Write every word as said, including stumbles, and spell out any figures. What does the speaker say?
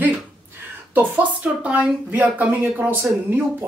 So first time we are coming across a new point.